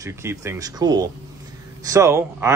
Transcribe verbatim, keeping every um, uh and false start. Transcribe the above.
to keep things cool. So I